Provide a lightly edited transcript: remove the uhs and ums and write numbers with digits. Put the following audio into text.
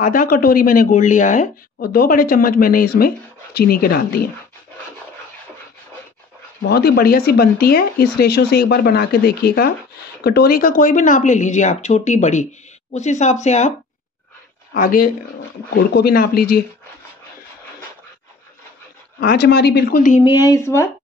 आधा कटोरी मैंने गुड़ लिया है और 2 बड़े चम्मच मैंने इसमें चीनी के डाल दिए। बहुत ही बढ़िया सी बनती है। इस रेशो से एक बार बना के देखिएगा। कटोरी का कोई भी नाप ले लीजिए आप, छोटी बड़ी, उस हिसाब से आप आगे गुड़ को भी नाप लीजिए। आंच हमारी बिल्कुल धीमी है इस वक्त।